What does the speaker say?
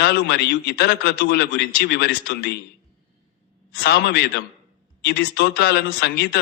మరియు ఇతర క్రతువుల గురించి వివరిస్తుంది. సామవేదం. ఇది స్తోత్రాలను సంగీత